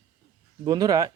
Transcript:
বন্ধুরা,